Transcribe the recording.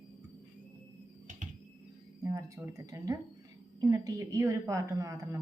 ഇങ്ങനെ വരച്ചു കൊടുത്തിട്ടുണ്ട്. എന്നിട്ട് ഈ ഒരു പാർട്ട് മാത്രം.